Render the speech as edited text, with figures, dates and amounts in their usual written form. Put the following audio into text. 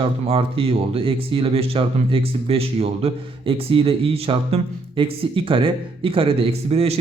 Çarptım, artı i oldu. Eksi ile 5 çarptım, eksi 5i oldu. Eksi ile i'yi çarptım. Eksi i kare. I kare de eksi 1'e eşit.